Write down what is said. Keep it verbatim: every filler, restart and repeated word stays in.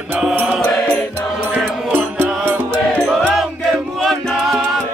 Ungemuona, ungemuona.